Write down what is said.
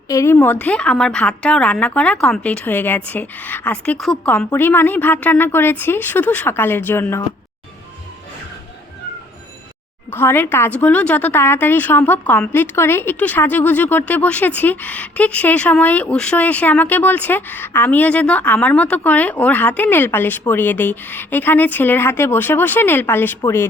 এরই মধ্যে আমার ভাতটাও রান্না করা কমপ্লিট হয়ে গেছে। আজকে খুব কম পরিমাণেই ভাত রান্না করেছি, শুধু সকালের জন্য। ঘরের কাজগুলো যত তাড়াতাড়ি সম্ভব কমপ্লিট করে একটু সাজুগুজু করতে বসেছি, ঠিক সেই সময়ে উৎস এসে আমাকে বলছে আমিও যেন আমার মতো করে ওর হাতে নেল পালিশ পরিয়ে দেই। এখানে ছেলের হাতে বসে বসে নেল পালিশ পরিয়ে।